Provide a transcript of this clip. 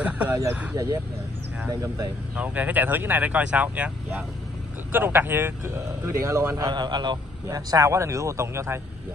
Giờ chiếc giày dép nè, đang gom tiền. Ok, cái chạy thử chiếc này để coi sao nha. Dạ. Cứ trục trặc gì cứ điện alo anh ha. Alo. Dạ. Xa quá nên gửi vô Tùng cho thay. Dạ.